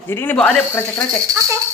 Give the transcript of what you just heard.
Jadi ini bawa ada krecek-krecek. Oke.